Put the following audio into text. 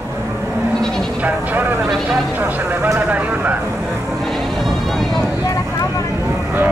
Chanchoro de los chanchos se le va la gallina.